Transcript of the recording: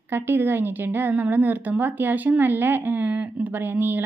Cut ചെയ്ത് കഴിഞ്ഞിട്ടുണ്ട്. അത് നമ്മൾ നിർത്തുമ്പോൾ അത്യാവശ്യം നല്ല എന്താ പറയുക, നീളം.